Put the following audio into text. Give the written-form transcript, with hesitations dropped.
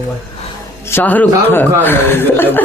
Shahrukh Khan.